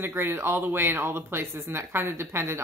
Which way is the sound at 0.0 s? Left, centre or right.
Right.